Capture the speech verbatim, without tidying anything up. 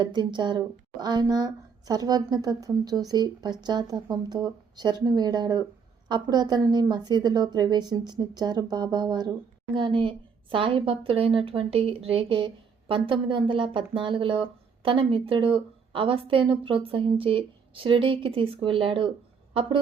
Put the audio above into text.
గద్దించారు. ఆయన సర్వజ్ఞతత్వం చూసి పశ్చాత్తాపంతో శరణు వేడాడు. అప్పుడు అతనిని మసీదులో ప్రవేశించనిచ్చారు బాబావారు. గానే సాయి భక్తుడైనటువంటి రేగే పంతొమ్మిది వందల పద్నాలుగులో తన మిత్రుడు అవస్థేను ప్రోత్సహించి షిరిడీకి తీసుకువెళ్ళాడు. అప్పుడు.